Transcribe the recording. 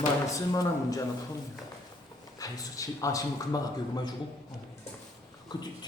만에 쓸만한 문제 하나 풀었네요. 다 했어. 아, 지금 금방 갈게요. 그만 주고. 그 뒤.